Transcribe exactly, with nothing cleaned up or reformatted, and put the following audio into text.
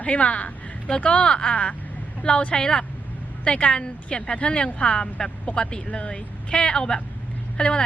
ให้มา แล้วก็อ่าเราใช้หลัก ในการเขียน pattern เรียงความแบบปกติเลย แค่เอาแบบเขาเรียกว่าอะไร